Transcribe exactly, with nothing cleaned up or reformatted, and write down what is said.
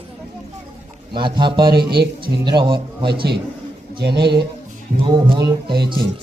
માથા પર એક છિદ્ર હોય છે, જેને બ્લો હોલ કહે છે.